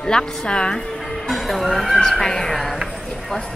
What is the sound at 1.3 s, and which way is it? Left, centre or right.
Speech, centre.